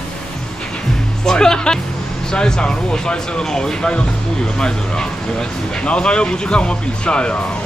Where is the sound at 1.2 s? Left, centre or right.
Centre.